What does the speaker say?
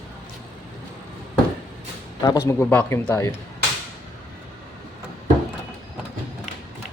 Tapos magba-vacuum tayo.